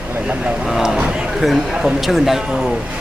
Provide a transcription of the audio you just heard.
คือผมชื่อนายโอ